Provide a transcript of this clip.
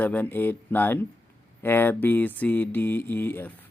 7 8 9 A B C D E F।